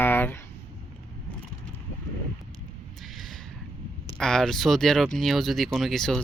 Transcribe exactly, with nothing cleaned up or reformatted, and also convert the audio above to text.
আর আর Saudi আরব নিয়েও যদি কোনো কিছু।